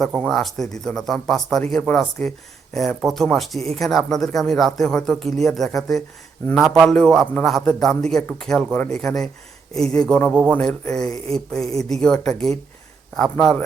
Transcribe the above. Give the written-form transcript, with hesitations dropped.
কখনো আসতে দিত না। তো আমি 5 তারিখের পর আজকে প্রথম আসছি। এখানে আপনাদেরকে আমি রাতে হয়তো ক্লিয়ার দেখাতে না পারলেও আপনারা হাতের ডান দিকে একটু খেয়াল করেন, এখানে এই যে গণভবনের এদিকেও একটা গেট আপনার।